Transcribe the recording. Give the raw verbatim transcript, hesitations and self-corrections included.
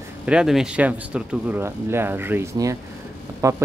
Рядом есть вся инфраструктура для жизни. По